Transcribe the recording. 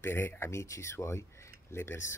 Per amici suoi le persone.